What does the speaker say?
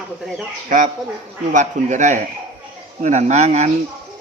ก็ได้เนาะ ครับอยู่วัดคุณก็ได้ เมื่อนั้นมางาน